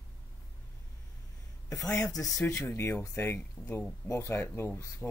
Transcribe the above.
If I have this suturing needle thing, little small